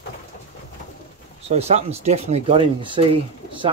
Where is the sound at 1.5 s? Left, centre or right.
Right.